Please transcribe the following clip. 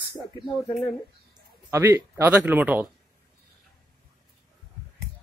कितना और चलना है? अभी आधा किलोमीटर और।